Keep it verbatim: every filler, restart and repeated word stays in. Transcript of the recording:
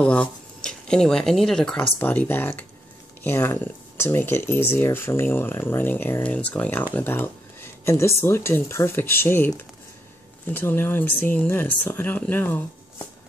Well, anyway, I needed a crossbody bag, and to make it easier for me when I'm running errands, going out and about. And this looked in perfect shape until now I'm seeing this, so I don't know.